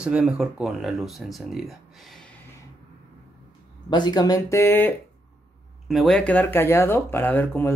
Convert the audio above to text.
Se ve mejor con la luz encendida. Básicamente me voy a quedar callado para ver cómo es.